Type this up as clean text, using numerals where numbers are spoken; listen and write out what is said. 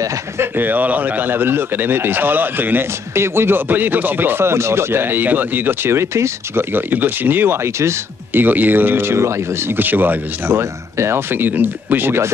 Yeah, I like I want to go and have a look at them hippies. I like doing it. Yeah, we got a big firm last year. What you got down here? You got your hippies. You got your New Agers. You got your ravers. You got your ravers down right. there. Yeah, I think you can. We should go.